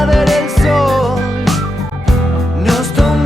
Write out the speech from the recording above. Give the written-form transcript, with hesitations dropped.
Ver el sol. Nos